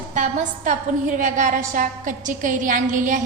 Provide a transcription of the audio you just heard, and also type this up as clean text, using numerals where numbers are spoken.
आता मस्त आपण हिरव्यागार अशा कच्ची कैरी आणलेली आहे.